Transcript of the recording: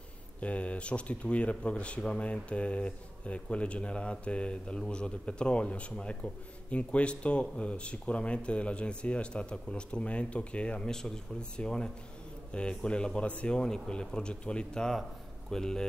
sostituire progressivamente quelle generate dall'uso del petrolio. Insomma, ecco, in questo sicuramente l'agenzia è stata quello strumento che ha messo a disposizione quelle elaborazioni, quelle progettualità, quelle